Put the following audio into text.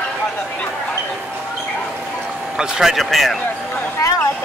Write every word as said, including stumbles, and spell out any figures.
Let's try Japan. I don't like